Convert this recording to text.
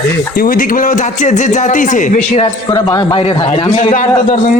ওই দিক বেলা যাচ্ছে যে যাতেইছে। বেশি রাত করে বাইরে থাকি না। আমি 8টা 10 জন।